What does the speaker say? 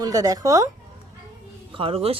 দেখো খরগোশ।